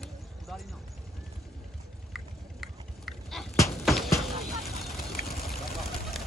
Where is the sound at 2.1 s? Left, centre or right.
Centre.